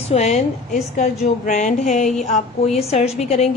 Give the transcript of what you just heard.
Swan इसका जो brand है, ये आपको ये सर्च भी करेंगे।